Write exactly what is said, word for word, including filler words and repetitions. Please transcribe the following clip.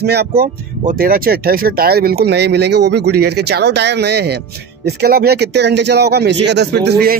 में आपको और तेरह छः अट्ठाईस के टायर बिल्कुल नए मिलेंगे, वो भी गुड ईयर के, चारों टायर नए हैं। इसके अलावा भैया कितने घंटे चला होगा मेसी का दस पैंतीस डी?